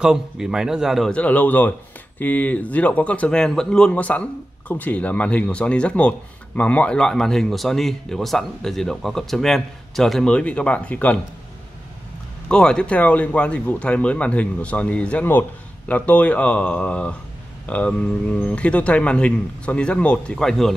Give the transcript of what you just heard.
Không, vì máy nó ra đời rất là lâu rồi. Thì di động cao cấp.vn vẫn luôn có sẵn, không chỉ là màn hình của Sony Z1 mà mọi loại màn hình của Sony đều có sẵn để di động cao cấp.vn chờ thay mới vị các bạn khi cần. Câu hỏi tiếp theo liên quan dịch vụ thay mới màn hình của Sony Z1 là tôi khi tôi thay màn hình Sony Z1 thì có ảnh hưởng.